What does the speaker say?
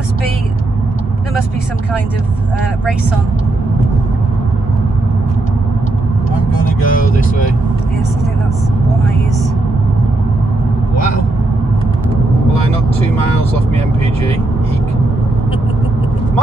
There must be some kind of race on. I'm gonna go this way. Yes, I think that's wise. Wow. Well, I knocked 2 miles off my MPG. Eek.